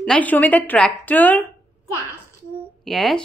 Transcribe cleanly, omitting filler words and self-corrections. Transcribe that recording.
Now show me the tractor. Yes.